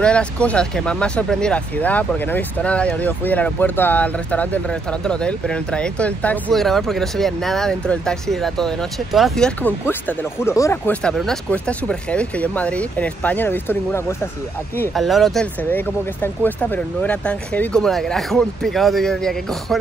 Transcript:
Una de las cosas que más me ha sorprendido la ciudad, porque no he visto nada, ya os digo, fui del aeropuerto al restaurante, del restaurante al hotel, pero en el trayecto del taxi no pude grabar porque no se veía nada dentro del taxi, era todo de noche. Toda la ciudad es como en cuesta, te lo juro. Todo era cuesta, pero unas cuestas súper heavy que yo en Madrid, en España, no he visto ninguna cuesta así. Aquí, al lado del hotel, se ve como que está en cuesta, pero no era tan heavy como la que era como en picado. Yo decía, ¿qué cojones?